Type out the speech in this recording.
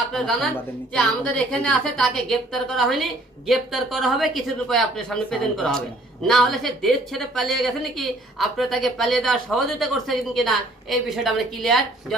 আপনারা জানান যে আমাদের এখানে আছে, তাকে গ্রেপ্তার করা হয়নি, গ্রেপ্তার করা হবে, কিছু উপায় আপনার সামনে প্রেজেন্ট করা হবে। না হলে সে দেশ ছেড়ে পালিয়ে গেছে নাকি আপনারা তাকে পালিয়ে দেওয়ার সহযোগিতা করছেন কিনা, এই বিষয়টা আমরা ক্লিয়ার।